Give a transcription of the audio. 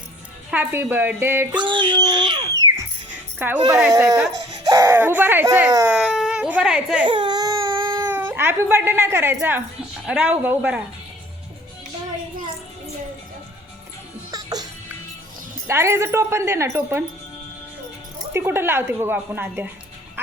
Happy birthday to you. काय उभं राहायचंय का? उभं राहायचंय, उभं राहायचंय. हॅपी बर्थडे नाही करायचा? राहा उभा, उभा राहा. अरे, ह्याचं टोपण दे ना, टोपण. ती कुठं लावते बघू आपण आद्या.